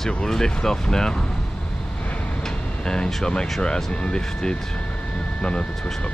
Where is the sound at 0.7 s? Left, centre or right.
Centre.